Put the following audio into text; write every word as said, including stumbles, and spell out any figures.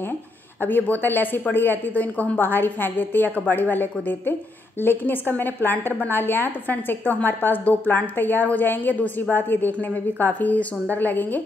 हैं। अब ये बोतल ऐसी पड़ी रहती तो इनको हम बाहर ही फेंक देते या कबाड़ी वाले को देते, लेकिन इसका मैंने प्लांटर बना लिया है। तो फ्रेंड्स एक तो हमारे पास दो प्लांट तैयार हो जाएंगे, दूसरी बात ये देखने में भी काफ़ी सुंदर लगेंगे।